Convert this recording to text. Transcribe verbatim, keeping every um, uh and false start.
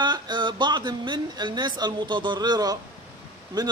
بعض من الناس المتضررة من.